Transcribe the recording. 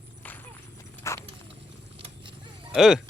เออ